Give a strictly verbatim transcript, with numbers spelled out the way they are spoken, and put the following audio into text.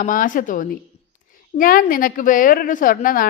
തമാശ തോന്നി. ഞാൻ നിനക്ക് വേറൊരു സ്വർണ്ണ.